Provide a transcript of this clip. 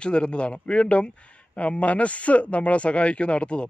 തരുന്നതാണ്. വീണ്ടും മനസ്സ് നമ്മളെ സഹായിക്കുന്ന അടുത്തത്.